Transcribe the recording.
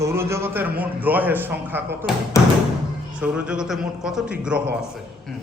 সৌরজগতের মোট গ্রহের সংখ্যা কতটি? সৌরজগতে মোট কতটি গ্রহ আছে?